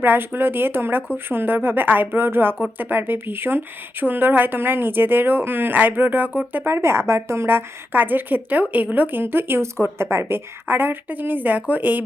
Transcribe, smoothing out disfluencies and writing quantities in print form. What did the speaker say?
ব্রাশগুলো দিয়ে তোমরা খুব সুন্দরভাবে আইব্রো ড্র করতে পারবে, ভীষণ সুন্দর হয়। তোমরা নিজেদেরও আইব্রো ড্র করতে পারবে, আবার তোমরা কাজের ক্ষেত্রেও এগুলো কিন্তু ইউজ করতে পারবে। আর একটা জিনিস দেখো, এই